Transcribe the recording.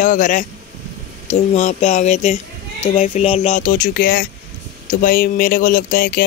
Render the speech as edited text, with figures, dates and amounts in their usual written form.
का घर है, तो वहाँ पे आ गए थे। तो भाई फ़िलहाल रात हो चुकी है। तो भाई मेरे को लगता है कि।